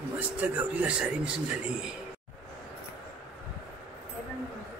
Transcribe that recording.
मस्त गौरीला साडी नेसून झाली.